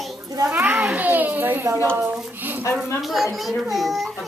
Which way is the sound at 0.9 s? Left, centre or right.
Right.